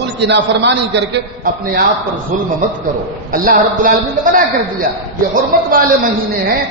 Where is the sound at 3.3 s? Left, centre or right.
Right.